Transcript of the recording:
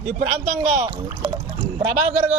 ఈ ప్రాంతంగా ప్రభాకర్.